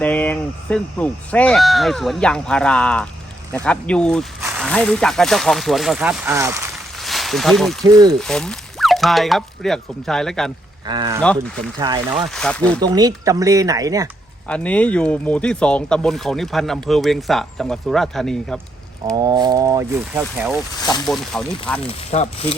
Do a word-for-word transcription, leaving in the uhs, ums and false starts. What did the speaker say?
แดงซึ่งปลูกแทรกในสวนยางพารานะครับ อยู่ให้รู้จักกับเจ้าของสวนก่อนครับอ่าคุณพี่ชื่อ ผมชายครับเรียกสมชายแล้วกัน อ่า เนอะ คุณสมชายเนาะ ครับ อยู่ตรงนี้จำเลไหนเนี่ย อันนี้อยู่หมู่ที่สองตำบลเขานิพันธ์อำเภอเวียงสะจังหวัดสุราษฎร์ธานีครับ อ๋ออยู่แถวแถวตำบลเขานิพันธ์ ครับ ที